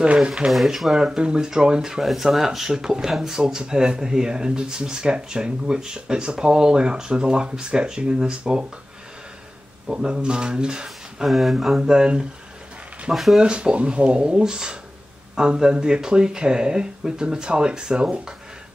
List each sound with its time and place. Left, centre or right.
0.0 s speech: right
0.5 s speech: centre
0.9 s speech: right
9.8 s speech: right
11.2 s speech: centre
11.8 s speech: right
13.1 s speech: centre
13.4 s speech: right